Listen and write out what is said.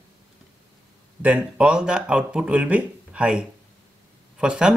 then all the output will be high. For some